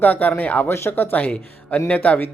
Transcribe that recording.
करणे आवश्यकच आहे, अन्यथा.